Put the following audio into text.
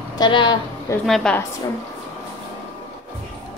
Ta-da! Here's my bathroom.